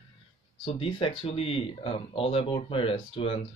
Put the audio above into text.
So this actually all about my restaurant.